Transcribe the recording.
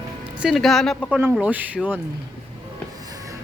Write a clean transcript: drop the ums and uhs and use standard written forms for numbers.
Kasi naghahanap ako ng lotion.